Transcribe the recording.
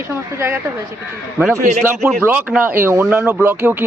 এই সমস্ত জায়গাতে হয়েছে কিছু কিছু। ম্যাডাম, ইসলামপুর ব্লক না অন্যান্য ব্লকেও কি?